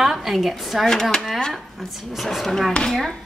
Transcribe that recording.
And get started on that. Let's use this one right here.